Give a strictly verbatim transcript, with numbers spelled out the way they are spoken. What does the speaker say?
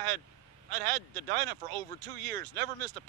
I had I'd had the Dyna for over two years, never missed a